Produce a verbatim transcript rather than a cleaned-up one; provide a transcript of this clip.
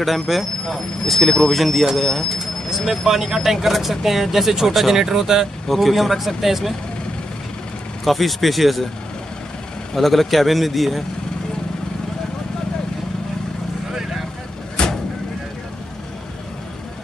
Time पे इसके लिए प्रोविज़न दिया गया है। इसमें पानी का टैंकर रख सकते हैं, जैसे छोटा जनरेटर होता है वो भी हम रख सकते हैं इसमें। काफ़ी स्पेशियस है, अलग अलग कैबिन भी दिए हैं।